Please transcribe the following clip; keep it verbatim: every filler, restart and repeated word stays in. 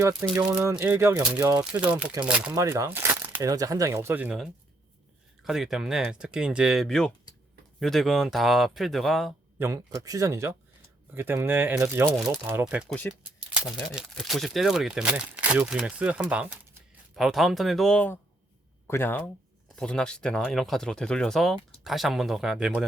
같은 경우는 일격, 영격, 퓨전 포켓몬 한 마리당 에너지 한 장이 없어지는 카드이기 때문에 특히 이제 뮤, 뮤 덱은 다 필드가 영, 그 퓨전이죠. 그렇기 때문에 에너지 영으로 바로 백구십 맞나요? 예, 백구십 때려버리기 때문에 뮤 브이맥스 한 방. 바로 다음 턴에도 그냥 보조 낚싯대나 이런 카드로 되돌려서 다시 한 번 더 그냥 네모내.